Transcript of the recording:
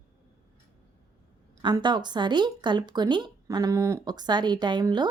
అంతా ఒకసారి కలుపుకొని మనము ఒకసారి ఈ టైంలో.